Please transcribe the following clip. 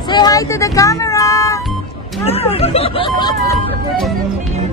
Say hi to the camera!